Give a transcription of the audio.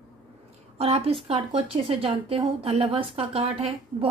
और आप इस कार्ड को अच्छे से जानते हो, the lovers का कार्ड है।